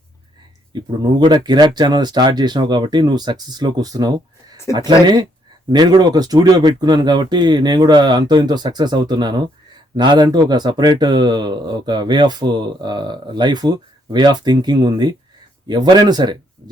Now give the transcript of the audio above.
ఇప్పుడు నువ్వు కూడా కిరాక్ ఛానల్ స్టార్ట్ చేసినావు కాబట్టి నువ్వు సక్సెస్లోకి వస్తున్నావు. అట్లనే నేను కూడా ఒక స్టూడియో పెట్టుకున్నాను కాబట్టి నేను కూడా అంతో ఇంతో సక్సెస్ అవుతున్నాను. నాదంటూ ఒక సపరేట్ ఒక way of life, way of thinking ఉంది. ఎవరైనా సరే.